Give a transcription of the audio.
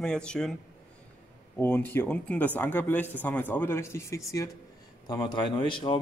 Man jetzt schön. Und hier unten das Ankerblech, das haben wir jetzt auch wieder richtig fixiert. Da haben wir drei neue Schrauben.